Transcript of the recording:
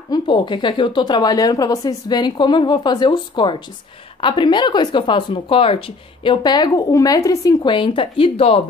Um pouco, é que aqui eu tô trabalhando pra vocês verem como eu vou fazer os cortes. A primeira coisa que eu faço no corte, eu pego 1,50 m e dobro.